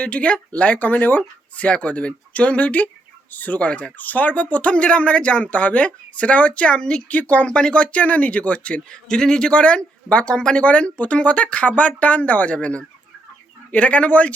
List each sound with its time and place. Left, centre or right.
0.0 s speech: left